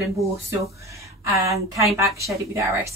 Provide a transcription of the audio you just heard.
and Warsaw, and came back, shared it with RS.